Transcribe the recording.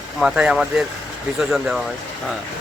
মাথায় আমাদের বিসর্জন দেওয়া হয়। হ্যাঁ।